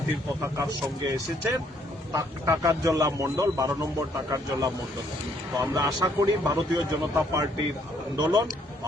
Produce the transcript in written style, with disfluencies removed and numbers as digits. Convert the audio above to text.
পতাকার সঙ্গে এসেছেন টাকারজলা মন্ডল, 12 নম্বর টাকারজলা মন্ডল। তো আমরা আশা করি ভারতীয় জনতা পার্টির আন্দোলন।